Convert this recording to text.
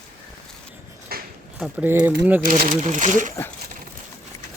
அப்படியே முன்னுக்கு ஒரு வீடு இருக்குது.